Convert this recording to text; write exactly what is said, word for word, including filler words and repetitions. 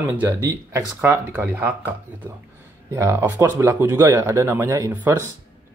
Menjadi X K dikali H K gitu. Ya, of course berlaku juga ya, ada namanya inverse.